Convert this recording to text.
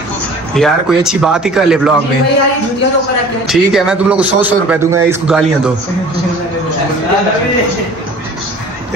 यार कोई अच्छी बात ही कर ले ब्लॉग में। ठीक है, मैं तुम लोग को 100-100 रुपए दूंगा, इसको गालियां दो।